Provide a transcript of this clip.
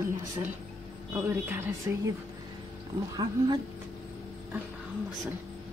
وسلم وبارك على سيدنا محمد. اللهم صل.